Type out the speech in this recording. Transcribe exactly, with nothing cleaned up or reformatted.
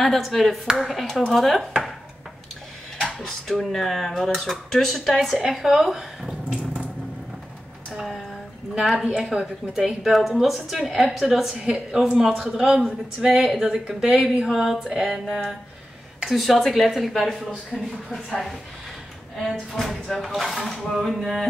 Nadat we de vorige echo hadden. Dus toen uh, we hadden een soort tussentijdse echo. Uh, na die echo heb ik meteen gebeld. Omdat ze toen appte dat ze over me had gedroomd. Dat ik een, twee, dat ik een baby had. En uh, toen zat ik letterlijk bij de verloskundige praktijk. En toen vond ik het wel grappig om gewoon uh,